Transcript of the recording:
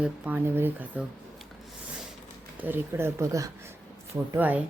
पाणीपुरी खातो. तर इकडं बघा, फोटो आहे.